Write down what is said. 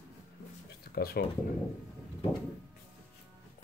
En este caso.